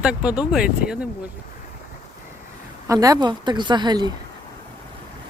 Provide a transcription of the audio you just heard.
Так подобається, я не можу. А небо так взагалі.